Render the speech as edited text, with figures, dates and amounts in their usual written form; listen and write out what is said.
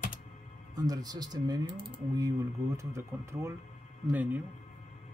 Under the system menu, we will go to the control menu.